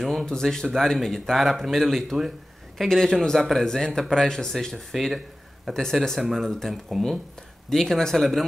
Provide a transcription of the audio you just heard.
Juntos estudar e meditar a primeira leitura que a Igreja nos apresenta para esta sexta-feira, a terceira semana do Tempo Comum, dia em que nós celebramos.